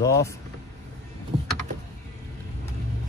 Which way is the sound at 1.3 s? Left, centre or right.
Right.